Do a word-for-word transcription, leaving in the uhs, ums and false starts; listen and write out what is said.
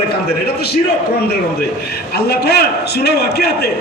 কান্দেন, এটা তো শিরক রন্ধ্রে রন্ধ্রে। আল্লাহ কয় সূরা ওয়াকিয়াতে।